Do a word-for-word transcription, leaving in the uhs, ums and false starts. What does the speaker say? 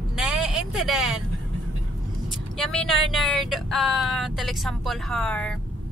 Nej, inte den. Jag menar när uh, till exempel har.